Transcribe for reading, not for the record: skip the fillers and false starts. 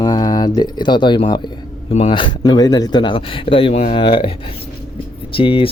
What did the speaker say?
Ito yung mga ano ba yun, nalito na ako. Ito yung mga cheese.